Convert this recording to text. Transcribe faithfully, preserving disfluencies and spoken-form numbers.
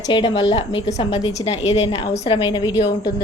చేయడం వల్ల మీకు సంబంధించిన ఏదైనా అవసరమైన వీడియో ఉంటుందో.